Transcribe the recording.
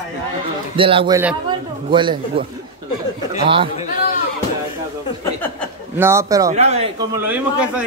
De la huele, huele, huele. Ah. No, pero. Mira, ve, como lo vimos que esa